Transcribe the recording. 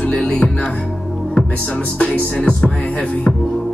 Lately and I made some mistakes and it's weighing heavy.